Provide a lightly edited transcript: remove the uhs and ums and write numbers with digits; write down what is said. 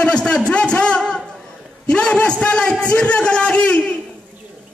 अवस्था जो छ, यो अवस्थालाई चिर्नका लागि।